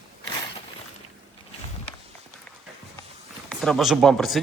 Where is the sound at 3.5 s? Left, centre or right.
Centre.